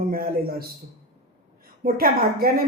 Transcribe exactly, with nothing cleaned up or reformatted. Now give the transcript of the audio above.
मिळालेला असतो. मोठ्या भाग्याने.